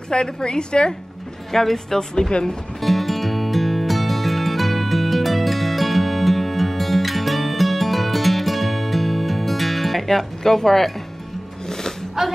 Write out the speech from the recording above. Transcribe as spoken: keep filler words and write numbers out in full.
Excited for Easter? Gabby's still sleeping. All right, yep, go for it. Okay.